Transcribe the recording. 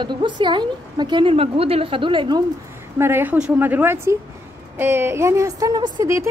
بصي يا عيني مكان المجهود اللي خدوه لأنهم ما ريحوش هما دلوقتي. يعني هستنى بس دقيقتين.